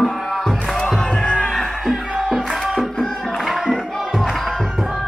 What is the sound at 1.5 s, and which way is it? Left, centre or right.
Music, centre.